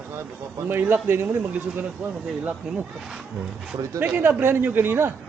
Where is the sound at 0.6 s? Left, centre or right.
Right.